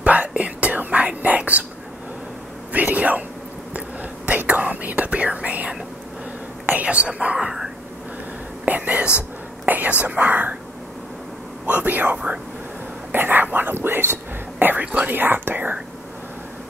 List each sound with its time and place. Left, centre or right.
0.0 s whispering: right
2.7 s whispering: right
4.3 s whispering: right; by 7.7 s centre
8.6 s whispering: right
11.6 s a sound: right
13.1 s whispering: right